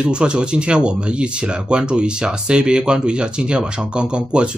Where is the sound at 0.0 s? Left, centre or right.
Right.